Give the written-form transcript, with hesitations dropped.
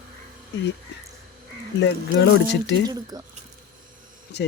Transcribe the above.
ഈ ലെഗുകൾ ഒടിച്ചിട്ട്. എടുക്കുക.